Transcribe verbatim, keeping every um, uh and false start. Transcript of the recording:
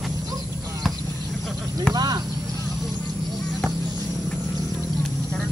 Lima.